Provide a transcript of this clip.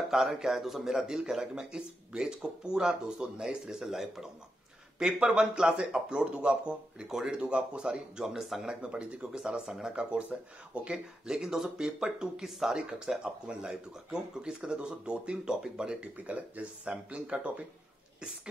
कारण क्या है दोस्तों, मेरा दिल कह रहा है कि मैं इस बैच को पूरा दोस्तों नए सिरे से लाइव पढ़ाऊंगा। पेपर 1 क्लासें अपलोड दूंगा आपको, रिकॉर्डेड दूंगा आपको सारी जो हमने संगणक में पढ़ी थी, क्योंकि सारा संगणक का कोर्स है, ओके। लेकिन दोस्तों पेपर 2 की सारी कक्षाएं आपको मैं लाइव दूंगा। क्यों? क्योंकि इसके अंदर दोस्तों 2-3 टॉपिक बड़े टिपिकल है, जैसे सैम्पलिंग का टॉपिक,